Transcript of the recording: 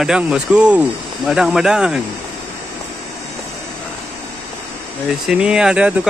Madang bosku, madang madang. Di sini ada tukang.